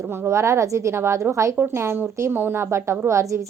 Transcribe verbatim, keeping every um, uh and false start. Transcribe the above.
ಮಂಗಳವಾರ ರಜೆ ದಿನವಾದರೂ ಹೈಕೋರ್ಟ್ ನ್ಯಾಯಮೂರ್ತಿ ಮೋನಾ ಭಟ್ ಅವರು ಅರ್ಜಿ.